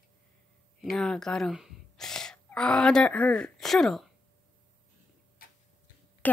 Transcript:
Now I got him. Ah, that hurt. Shut up.